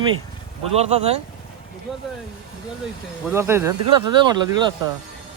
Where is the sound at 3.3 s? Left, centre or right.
Centre.